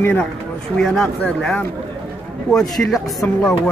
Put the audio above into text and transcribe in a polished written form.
شوية ناقص هذا العام، وهذا الشيء اللي قسم الله هو.